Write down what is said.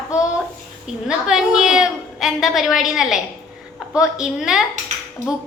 അപ്പോൾ ഇന്നിപ്പോൾ ഇനി എന്താ പരിപാടി എന്നല്ലേ? അപ്പോൾ ഇന്ന് ബുക്ക്